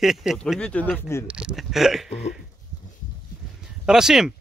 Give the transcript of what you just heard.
Entre 8 et 9000. Racim.